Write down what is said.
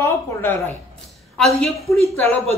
கொண்டாடுறாங்க. அது எப்படி தளபதி?